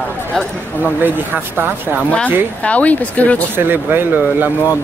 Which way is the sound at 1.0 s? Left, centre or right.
Right.